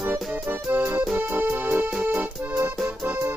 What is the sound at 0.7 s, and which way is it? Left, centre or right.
Music, right.